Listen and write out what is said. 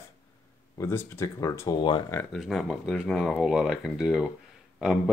With this particular tool, there's not a whole lot I can do. But